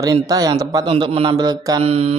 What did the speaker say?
Perintah yang tepat untuk menampilkan